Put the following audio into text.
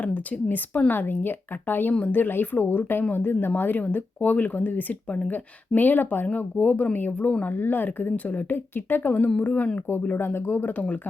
இருந்துச்சு. மிஸ் பண்ணாதீங்க. கட்டாயம் வந்து லைஃப்பில் ஒரு டைம் வந்து இந்த மாதிரி வந்து கோவிலுக்கு வந்து விசிட் பண்ணுங்கள். மேலே பாருங்கள், கோபுரம் எவ்வளோ நல்லா இருக்குதுன்னு சொல்லிட்டு கிட்டக்க வந்து முருகன் கோவிலோட அந்த கோபுரத்தை உங்களுக்கு.